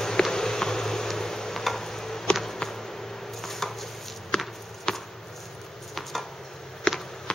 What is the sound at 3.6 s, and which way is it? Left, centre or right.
Chopping, centre.